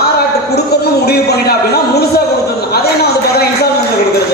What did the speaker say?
பாராட்டு கொடுக்கணும்னு முடிவு பண்ணிட்டேன் அப்படின்னா முழுசா கொடுத்துடணும். அதே என்ன வந்து பார்த்தா இன்ஸ்டால்மெண்ட்ல கொடுக்குறது.